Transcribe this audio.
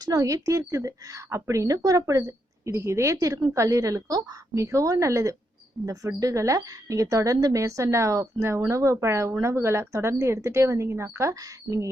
புற்றுநோயை தீர்க்குது அப்படின்னு கூறப்படுது. இது இதயத்திற்கும் கல்லீரலுக்கும் மிகவும் நல்லது. இந்த ஃபுட்டுகளை நீங்கள் தொடர்ந்து மேற்சொன்ன உணவுகளை தொடர்ந்து எடுத்துகிட்டே வந்தீங்கன்னாக்கா நீங்கள்.